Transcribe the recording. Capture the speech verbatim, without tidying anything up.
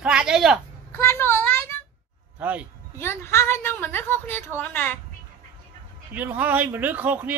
ខ្លាចអីចុះ? ខ្លាចមកអីហ្នឹង ហើយ យន្តហោះហើយនឹងមនុស្សខុសគ្នាត្រង់ណា? យន្តហោះហើយមនុស្សខុសគ្នា។